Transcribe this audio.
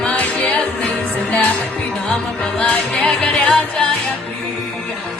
Єдний, земля під ногами палає гаряча, як мрія.